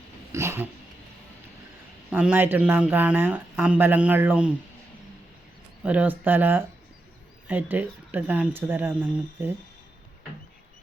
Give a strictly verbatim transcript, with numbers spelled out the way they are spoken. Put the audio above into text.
നന്നായിട്ടുണ്ടാകും കാണാൻ. അമ്പലങ്ങളിലും ഓരോ സ്ഥലം ആയിട്ട് ഇട്ട് കാണിച്ചു തരാം നിങ്ങൾക്ക്.